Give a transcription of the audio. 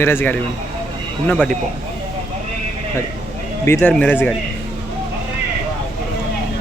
ಮಿರಜ್ ಗಾಡಿ ಬನ್ನಿ, ಹುಮ್ನಾಬಾದ್ ಡಿಪೋ ಗಾಡಿ, ಬೀದರ್ ಮಿರಜ್ ಗಾಡಿ.